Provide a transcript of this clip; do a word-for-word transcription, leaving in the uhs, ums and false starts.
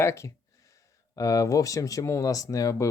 Е, В общем, чому у нас не.